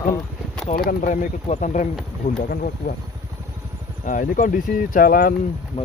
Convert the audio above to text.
Kan soalnya kan remnya, kekuatan rem Honda kan kuat. Nah, ini kondisi jalan.